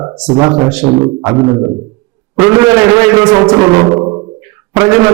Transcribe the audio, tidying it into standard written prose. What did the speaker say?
శుభాకాంక్షలు, అభినందనలు. 2025 సంవత్సరంలో ప్రజలు.